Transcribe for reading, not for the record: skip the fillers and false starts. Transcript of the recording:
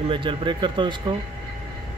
मैं jail break करता हूँ इसको।